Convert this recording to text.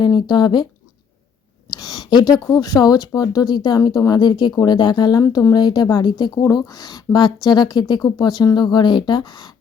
নিতে হবে। এটা খুব সহজ পদ্ধতিতে আমি তোমাদেরকে করে দেখালাম, তোমরা এটা বাড়িতে করো, বাচ্চারা খেতে খুব পছন্দ করে এটা।